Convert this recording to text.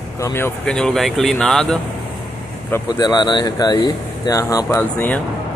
O caminhão fica em um lugar inclinado para poder a laranja cair. Tem a rampazinha.